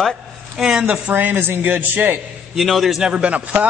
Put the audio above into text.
And the frame is in good shape. You know there's never been a plow.